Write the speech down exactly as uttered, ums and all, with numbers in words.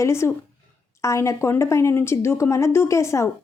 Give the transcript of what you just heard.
తెలుసు. ఆయన కొండపైన నుంచి దూకమన్నా దూకేశావు.